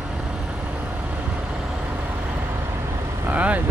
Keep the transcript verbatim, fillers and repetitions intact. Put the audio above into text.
All right.